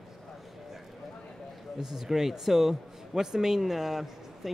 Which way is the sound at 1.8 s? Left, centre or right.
Centre.